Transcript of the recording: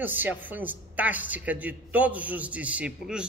Fantástica de todos os discípulos.